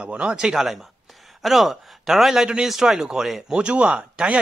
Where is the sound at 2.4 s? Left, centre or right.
Centre.